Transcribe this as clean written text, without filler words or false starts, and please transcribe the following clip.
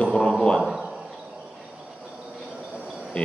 Perempuan.